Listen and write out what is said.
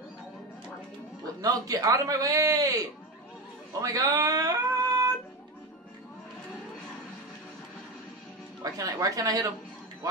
Well, no, get out of my way! Oh my god! Why can't I hit him?